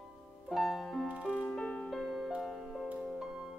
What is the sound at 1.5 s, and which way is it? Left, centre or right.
Music, centre.